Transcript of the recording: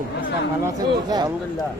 ভালো আছেন চাচা? আলহামদুলিল্লাহ।